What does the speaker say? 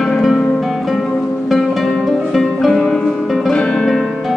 (no speech)